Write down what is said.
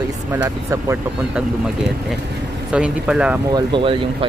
Is malapit sa port papuntang Dumaguete. So hindi pala Moalboal yung